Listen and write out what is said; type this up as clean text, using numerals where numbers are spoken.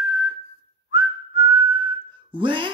Ouais.